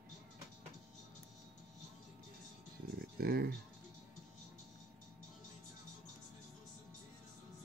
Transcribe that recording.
So right there.